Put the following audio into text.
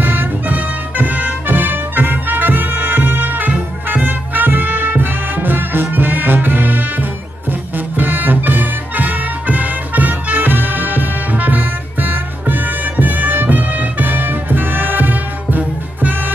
(no speech)